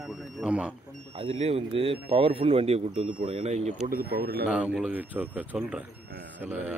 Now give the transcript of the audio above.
ஆமாம். அதுலேயே வந்து பவர்ஃபுல் வண்டியை கூட்டு வந்து போடும். ஏன்னா இங்கே போட்டது பவர் இல்லை. நான் உங்களுக்கு சொல்கிறேன் சில.